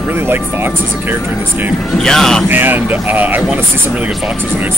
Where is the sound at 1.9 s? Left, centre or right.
Centre.